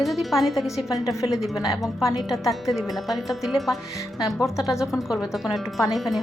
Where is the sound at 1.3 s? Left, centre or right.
Centre.